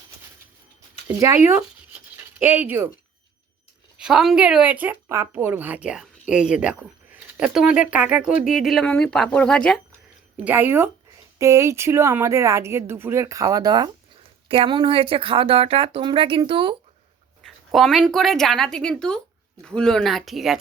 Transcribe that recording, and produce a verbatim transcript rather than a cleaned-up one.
যাই হোক, এই যে সঙ্গে রয়েছে পাঁপড় ভাজা, এই যে দেখো। তা তোমাদের কাকাকেও দিয়ে দিলাম আমি পাঁপড় ভাজা। যাই হোক, তো এই ছিল আমাদের আজকের দুপুরের খাওয়া দাওয়া। কেমন হয়েছে খাওয়া দাওয়াটা তোমরা কিন্তু কমেন্ট করে জানাতে কিন্তু ভুলো না, ঠিক আছে?